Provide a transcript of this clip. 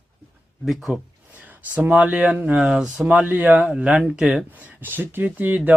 বিক্ষোভ। সোমালিল্যান্ডকে স্বীকৃতি।